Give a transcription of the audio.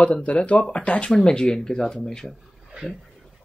अंतर है। तो आप अटैचमेंट में जिए इनके साथ हमेशा।